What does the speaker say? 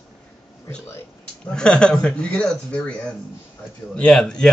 Real light. You get it at the very end, I feel like. Yeah.